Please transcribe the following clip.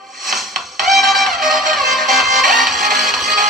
(no speech)